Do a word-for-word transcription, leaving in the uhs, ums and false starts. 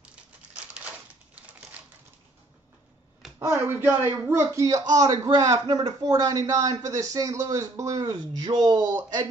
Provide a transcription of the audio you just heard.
All right, we've got a rookie autograph, number to four ninety-nine for the Saint Louis Blues, Joel Edmundson.